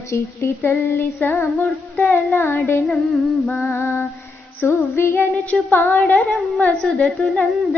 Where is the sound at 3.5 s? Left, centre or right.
Left.